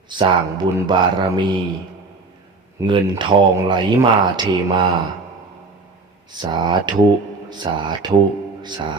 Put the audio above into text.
สร้างบุญบารมี เงินทองไหลมาเทมา สาธุ สาธุ สา